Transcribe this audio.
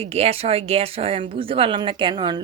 Gas হয়, gas হয়, আমি বুঝতে পারলাম না কেন আনলো।